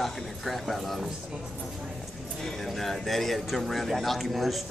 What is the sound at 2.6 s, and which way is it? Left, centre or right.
A man's voice, centre.